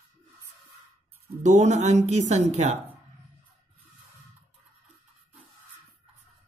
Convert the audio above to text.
दोन अंकी संख्या.